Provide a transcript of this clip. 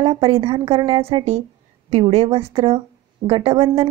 परिधान करण्यासाठी पिवळे वस्त्र, गठबंधन.